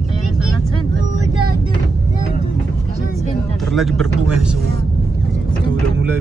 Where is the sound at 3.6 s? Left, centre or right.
Centre.